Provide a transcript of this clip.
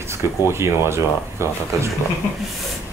つくコーヒーの味はいかがだったでしょうか。